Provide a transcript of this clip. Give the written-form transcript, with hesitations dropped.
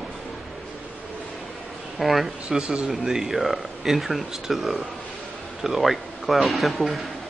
Alright, so this is the entrance to the White Cloud Temple.